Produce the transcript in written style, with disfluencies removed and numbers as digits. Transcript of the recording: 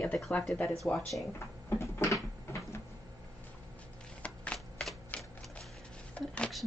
Of the collective that is watching. What action